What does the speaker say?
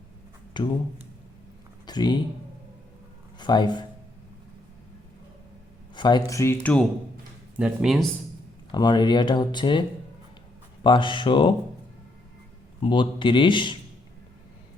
2 3 5 5 3 2। That means আমার এরিয়াটা হচ্ছে 532।